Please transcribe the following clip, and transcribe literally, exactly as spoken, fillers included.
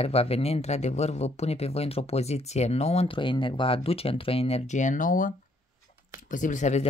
Va veni, într-adevăr, vă pune pe voi într-o poziție nouă, într-o ener- vă aduce într-o energie nouă. Posibil să aveți de